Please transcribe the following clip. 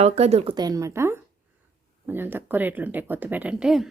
చవకగా దొరుకుతాయి అన్నమాట. కొంచెం తక్కువ రేట్లు ఉంటాయి కొత్తపేట అంటే.